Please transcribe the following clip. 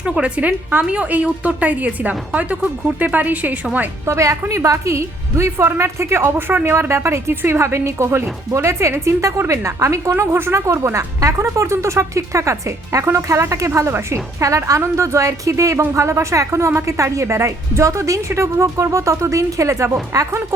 করেছিলেন, আমিও এই উত্তরটাই দিয়েছিলাম, হয়তো খুব ঘুরতে পারি সেই সময়। তবে এখনই বাকি দুই ফরম্যাট থেকে অবসর নেওয়ার ব্যাপারে কিছুই ভাবেননি কোহলি। বলেছেন, চিন্তা করবেন না, আমি কোনো ঘোষণা করব না, এখনো পর্যন্ত সব ঠিকঠাক আছে। এখনো খেলাটাকে ভালোবাসি, খেলার আনন্দ, জয়ের খিদে এবং ভালোবাসা এখনো আমাকে তাড়িয়ে বেড়ায়। যতদিন সেটা উপভোগ করব ততদিন খেলে যাব। এখন।